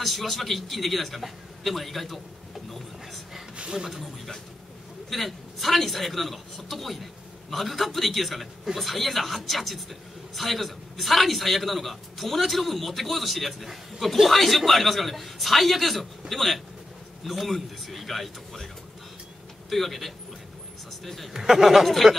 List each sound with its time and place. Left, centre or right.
0.0 s a man's voice: centre
3.5 s a sound: right
5.1 s a man's voice: centre
19.7 s a man's voice: centre
21.3 s speech: centre
21.8 s a man's voice: centre